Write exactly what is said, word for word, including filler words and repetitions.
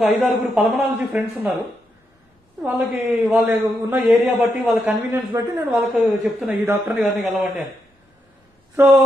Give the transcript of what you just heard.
ఐదారుగురు pulmonology friends ఉన్నారు. వాళ్ళకి వాళ్ళ ఉన్న ఏరియా బట్టి, వాళ్ళ కన్వీనియన్స్ బట్టి నేను వాళ్ళకి చెప్తున్నా, ఈ డాక్టర్ని గారిని కలవండి అని. సో.